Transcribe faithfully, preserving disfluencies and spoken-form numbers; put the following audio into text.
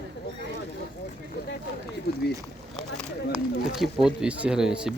Типу двісті. Такі по двісті гривень. Ці.